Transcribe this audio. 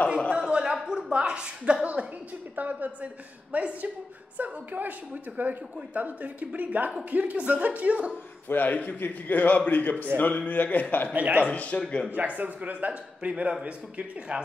Tentando olhar por baixo da lente o que estava acontecendo. Mas, tipo, sabe, o que eu acho muito cruel é que o coitado teve que brigar com o Kirk usando aquilo. Foi aí que o Kirk ganhou a briga, porque senão ele não ia ganhar, ele não estava enxergando. Já que estamos curiosidade, primeira vez que o Kirk rasga.